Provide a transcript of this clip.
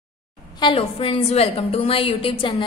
Hello friends, welcome to my YouTube channel.